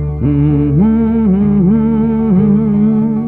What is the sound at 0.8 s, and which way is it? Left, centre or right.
Humming, right.